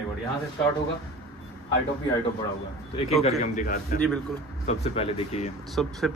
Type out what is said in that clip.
यहाँ से स्टार्ट होगा, हाई टॉप ही हाई टॉप पड़ा हुआ है। तो एक एक करके हम दिखाते हैं। जी बिल्कुल। सबसे पहले देखिए ये। सबसे।